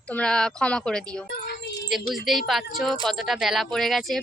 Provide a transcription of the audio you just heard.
তোমরা ক্ষমা করে দিও। যে বুঝতেই পারছো কতটা বেলা পড়ে গেছে।